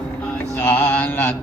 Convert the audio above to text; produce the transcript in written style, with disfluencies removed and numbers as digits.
สา